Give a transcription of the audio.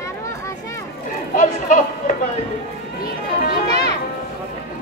আচ্ছা।